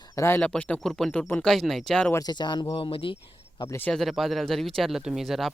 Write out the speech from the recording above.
राहिला प्रश्न खुरपण टुरपण काहीच नाही. 4 वर्षाच्या अनुभवामध्ये आपल्या शेजाऱ्या पाजाऱ्याला जर विचारलं तुम्ही जर.